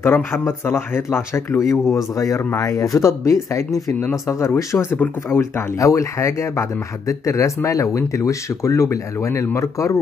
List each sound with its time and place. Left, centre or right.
0.0 s speech: left
1.6 s speech: left